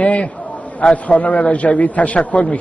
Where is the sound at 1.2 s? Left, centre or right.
Left.